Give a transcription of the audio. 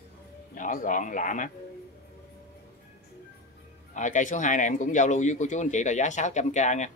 Nhỏ gọn lạ mắt. Cây số 2 này em cũng giao lưu với cô chú anh chị là giá 600k nha.